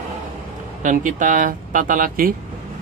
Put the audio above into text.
Dan kita tata lagi.